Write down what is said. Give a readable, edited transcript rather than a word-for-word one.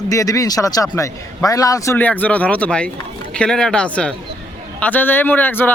দিয়ে দিবি ইনশাল্লাহ, চাপ নাই। ভাই লাল চুল্লি এক জোড়া ধরো তো ভাই, খেলের এটা আছে। আচ্ছা, এই মোড়ে এক জোড়া।